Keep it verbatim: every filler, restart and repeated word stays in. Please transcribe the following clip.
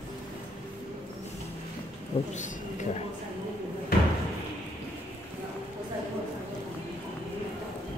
Oops. Okay.